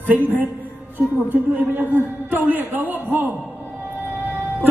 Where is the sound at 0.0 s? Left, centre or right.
Right.